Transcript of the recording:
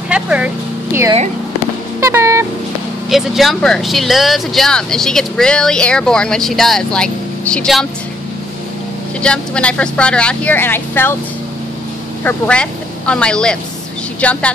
Pepper here, Pepper is a jumper. She loves to jump, and she gets really airborne when she does. Like, she jumped when I first brought her out here, and I felt her breath on my lips. She jumped that